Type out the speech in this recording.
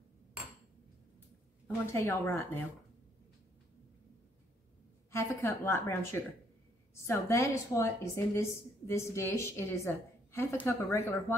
I'm going to tell y'all right now. Half a cup light brown sugar. So that is what is in this dish. It is a half a cup of regular white.